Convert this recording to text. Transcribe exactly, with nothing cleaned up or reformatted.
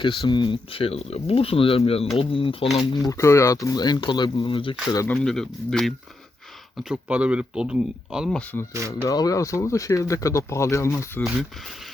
Kesim şeyler oluyor. Bulursunuz yani, yani odun falan bu köy hayatında en kolay bulunabilecek şeylerden biri diyeyim. Yani çok para verip de odun almazsınız herhalde. Alırsanız da şehirde kadar pahalıya almazsınız diyeyim.